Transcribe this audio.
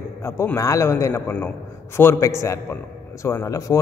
அப்போது மேலே வந்து என்ன பண்ணணும்? 4 பெக்ஸ் ஆட் பண்ணணும். ஸோ அதனால் 4.